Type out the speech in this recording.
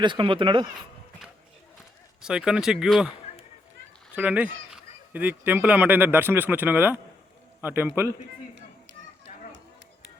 చేసుకొని పోతున్నాడు. సో ఇక్కడ నుంచి వ్యూ చూడండి, ఇది టెంపుల్ అనమాట. ఇందాక దర్శనం చేసుకుని వచ్చినాం కదా ఆ టెంపుల్.